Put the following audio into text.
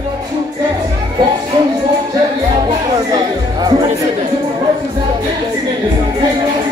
Boss Movies, longevity, outlasting niggas. Doing verses, outdancing niggas.